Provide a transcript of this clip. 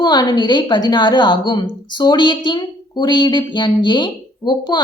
அணு நிறை 16 ஆகும். சோடியத்தின் குறியீடு Na, ஒப்பு.